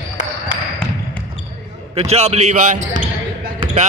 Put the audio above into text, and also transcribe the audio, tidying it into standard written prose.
Good job, Levi.